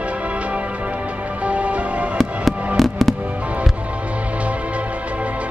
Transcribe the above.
(no speech)